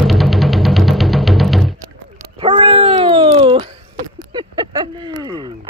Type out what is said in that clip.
Peru!